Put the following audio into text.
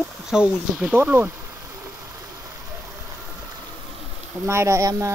Sâu cực kỳ tốt luôn. Hôm nay là em.